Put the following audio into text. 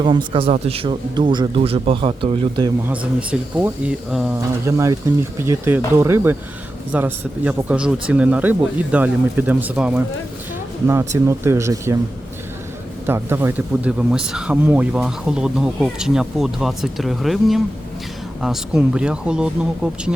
Вам сказати, що дуже-дуже багато людей в магазині Сільпо, і я навіть не міг підійти до риби. Зараз я покажу ціни на рибу і далі ми підемо з вами на цінотижики. Так, давайте подивимось. Мойва холодного копчення по 23 гривні, скумбрія холодного копчення.